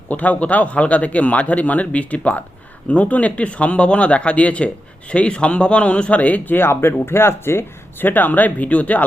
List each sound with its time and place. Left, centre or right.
0.1 s speech: left